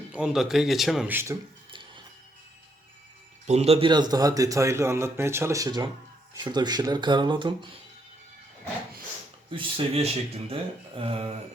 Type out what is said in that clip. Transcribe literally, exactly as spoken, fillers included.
on dakikayı geçememiştim. Bunda biraz daha detaylı anlatmaya çalışacağım. Şurada bir şeyler karaladım. üç seviye şeklinde.